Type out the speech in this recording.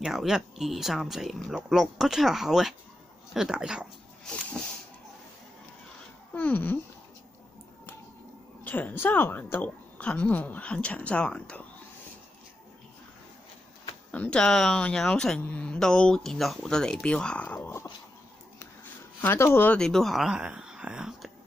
有一二三四五六六個出入口嘅一個大堂。長沙灣道近喎，近長沙灣道。咁就有成都見到好多地標下喎，係都好多地標下啦，係啊，係啊。